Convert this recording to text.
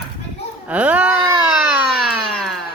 เออ